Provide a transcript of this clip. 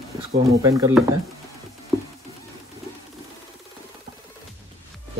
इसको हम ओपन कर लेते हैं। तो